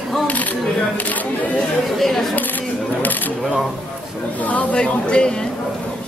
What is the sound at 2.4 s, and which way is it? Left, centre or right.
Single-lens reflex camera, left.